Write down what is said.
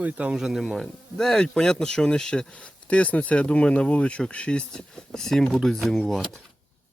Ну і там вже немає. 9, понятно, що вони ще втиснуться, я думаю, на вуличок 6-7 будуть зимувати.